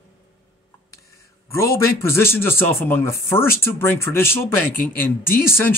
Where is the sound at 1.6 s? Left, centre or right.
Right.